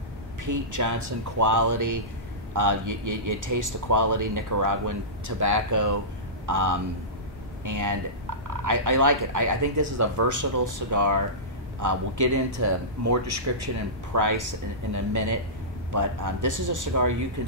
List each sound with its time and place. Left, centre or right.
0.4 s speech: right